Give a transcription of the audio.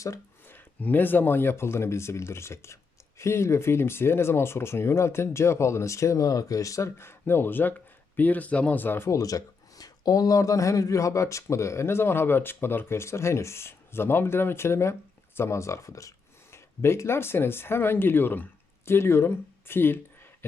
Ne zaman yapıldığını bize bildirecek. Fiil ve fiilimsiye ne zaman sorusunu yöneltin. Cevap aldığınız kelime arkadaşlar ne olacak? Bir zaman zarfı olacak. Onlardan henüz bir haber çıkmadı. Ne zaman haber çıkmadı arkadaşlar? Henüz. Zaman bildiren bir kelime zaman zarfıdır. Beklerseniz hemen geliyorum. Geliyorum fiil.